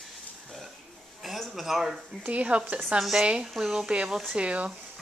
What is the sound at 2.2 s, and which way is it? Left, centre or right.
Speech, right.